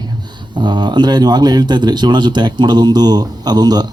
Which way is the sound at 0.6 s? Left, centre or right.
Right.